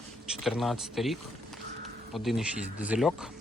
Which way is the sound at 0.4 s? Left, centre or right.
Centre.